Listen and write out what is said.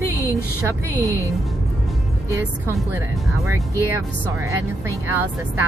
Shopping is completed. Our gifts or anything else, the stuff.